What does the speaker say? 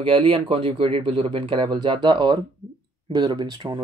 Unconjugated bilirubin का level ज़्यादा और बिलिरुबिन स्टोन।